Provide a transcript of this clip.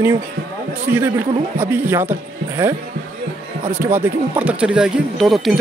सीधे बिल्कुल अभी यहाँ तक है और इसके बाद देखिए ऊपर तक चली जाएगी, 2-2 3।